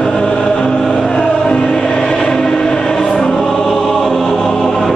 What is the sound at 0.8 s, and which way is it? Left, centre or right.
Music, centre.